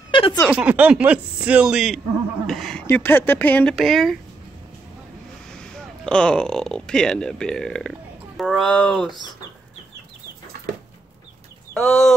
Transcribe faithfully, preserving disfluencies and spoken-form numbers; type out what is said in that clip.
That's a mama silly. You pet the panda bear? Oh, panda bear. Gross. Oh.